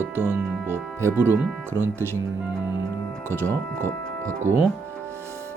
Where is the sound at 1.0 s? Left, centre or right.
Centre.